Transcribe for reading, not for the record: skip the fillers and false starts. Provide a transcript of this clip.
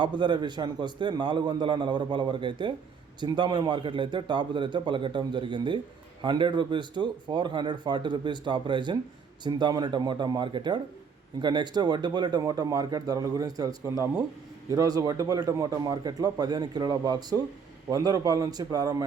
Top ధర విషయానికి వస్తే 440 రూపాయల వరకు అయితే చింతామణి మార్కెట్లో అయితే టాప్ ధర అయితే పలకటం జరిగింది. ₹100 to ₹440 top price in Chintamani tomato market yard. ఇంకా next Vaddipalli tomato market ధరల గురించి తెలుసుకుందాము. ఈరోజు వడ్డిపల్లి టమోటా మార్కెట్లో 15 కిలోల బాక్సు 100 రూపాయల నుంచి ప్రారంభమైన.